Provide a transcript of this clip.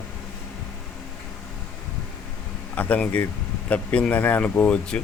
అతనికి తప్పిందని అనుకోవచ్చు.